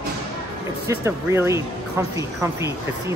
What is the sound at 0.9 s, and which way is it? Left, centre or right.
Speech, centre.